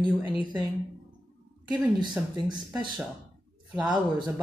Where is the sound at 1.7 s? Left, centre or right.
Centre.